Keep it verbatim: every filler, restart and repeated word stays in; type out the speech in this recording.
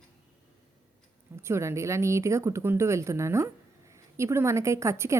చూడండి, ఇలా నీట్గా కుట్టుకుంటూ వెళ్తున్నాను. ఇప్పుడు మనకి ఖర్చుకి.